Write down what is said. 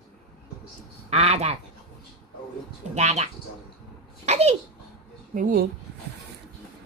Ada. Gaga. Adi. Mewu o.